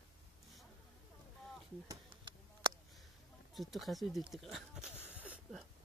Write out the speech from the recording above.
ずっと担いできてから。